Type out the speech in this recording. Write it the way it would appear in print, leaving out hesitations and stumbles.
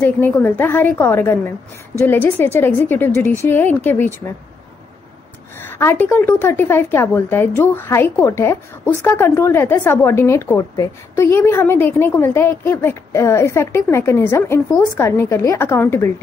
देखने को मिलता है हर एक ऑर्गन में, जो legislature, executive, judiciary है, इनके बीच में। आर्टिकल 235 क्या बोलता है, जो हाई कोर्ट है उसका कंट्रोल रहता है सबऑर्डिनेट कोर्ट पे। तो ये भी हमें देखने को मिलता है एक effective mechanism enforce करने के लिए अकाउंटेबिलिटी।